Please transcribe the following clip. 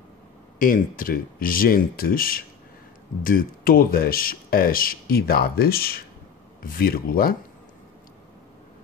Entre gentes de todas as idades, vírgula.